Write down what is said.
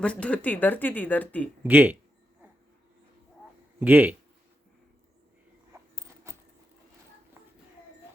धरती धरती ती धरती. घे घे.